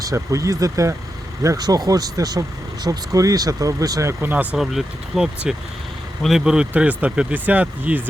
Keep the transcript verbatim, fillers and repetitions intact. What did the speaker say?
Поїздите. Якщо хочете, щоб, щоб скоріше, то обично, як у нас роблять тут хлопці, вони беруть триста п'ятдесят, їздять.